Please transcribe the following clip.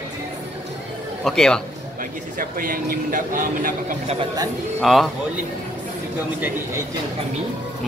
Okey bang. Bagi sesiapa yang ingin mendapatkan pendapatan, boleh juga menjadi ejen kami.